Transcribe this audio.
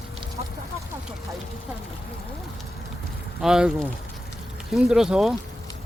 밥 싸갖고 다 이렇게 사는 거지. 아이고, 힘들어서.